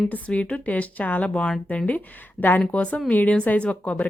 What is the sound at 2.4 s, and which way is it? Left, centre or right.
Speech, left.